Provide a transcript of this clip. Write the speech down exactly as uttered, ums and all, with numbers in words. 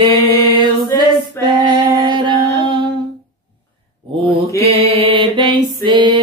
Deus espera, porque bem sei.